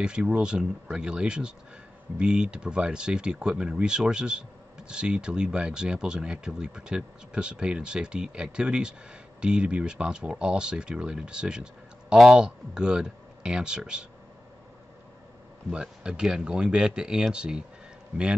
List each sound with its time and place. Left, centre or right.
0.0 s speech: centre
15.7 s speech: centre